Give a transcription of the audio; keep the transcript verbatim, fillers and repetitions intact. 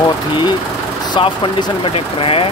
बहुत ही साफ कंडीशन में ट्रैक्टर है।